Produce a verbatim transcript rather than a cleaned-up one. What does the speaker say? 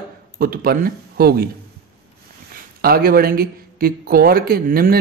उत्पन्न होगी। आगे बढ़ेंगे कि कॉर्क निम्न।